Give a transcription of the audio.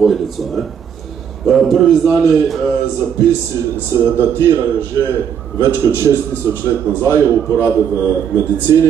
Ovojnico, ne. Prvi znani zapisi se datirajo že več kot 6000 let nazaj o uporabi v medicini.